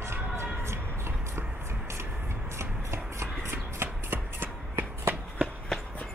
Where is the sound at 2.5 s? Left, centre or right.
Right.